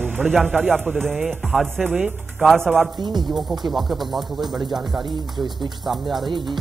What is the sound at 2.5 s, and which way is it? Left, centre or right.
Speech, centre.